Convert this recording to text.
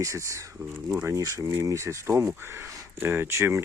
Місяць, ну, раніше, місяць тому, чим.